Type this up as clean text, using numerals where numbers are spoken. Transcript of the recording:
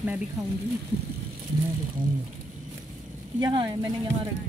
मैं भी खाऊंगी। मैं तो खाऊंगा। यहाँ है, मैंने यहाँ रख।